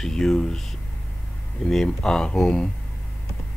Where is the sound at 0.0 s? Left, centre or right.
Centre.